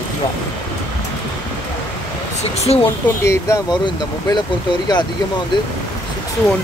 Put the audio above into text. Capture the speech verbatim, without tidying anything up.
Six one twenty eight தான் வரும். இந்த மொபைலை பொறுத்த வரைக்கும் அதிகமாக வந்து சிக்ஸு ஒன்.